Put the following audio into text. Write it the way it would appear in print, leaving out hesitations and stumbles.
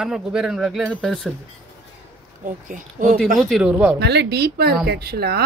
Normal Kuberan விளக்குல வந்து பெருசு இருக்கு. ஓகே. 120 ரூபா வரும். நல்ல டீப்பா இருக்கு ஆக்சுவலா.